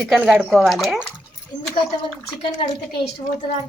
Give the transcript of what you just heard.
Chicken కడుక్కోవాలి. ఎందుకంటే మనం చికెన్ కడిగితే టేస్ట్ పోతుందా?